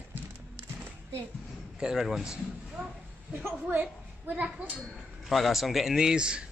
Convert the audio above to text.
There. Get the red ones. Where did I put them? Right guys, so I'm getting these.